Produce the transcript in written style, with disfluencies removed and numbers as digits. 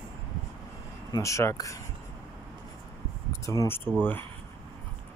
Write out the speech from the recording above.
На шаг к тому, чтобы.